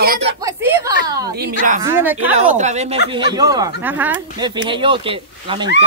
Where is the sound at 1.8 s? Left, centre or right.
Centre.